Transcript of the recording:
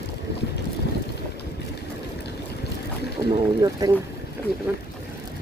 Aku mau nyoteng teman-teman.